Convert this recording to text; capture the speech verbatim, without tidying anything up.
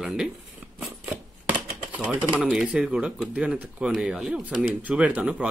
అండి. సాల్ట్ మనం వేసేది కూడా కొద్దిగానే తక్కువనే వేయాలి. ఒకసారి నేను చూపెడతాను.